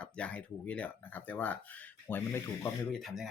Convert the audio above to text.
อยากให้ถูกอยู่แล้วนะครับ แต่ว่าหวยมันไม่ถูกก็ไม่รู้จะทำยังไง